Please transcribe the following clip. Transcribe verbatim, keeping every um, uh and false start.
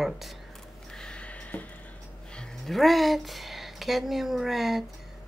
And red, cadmium red.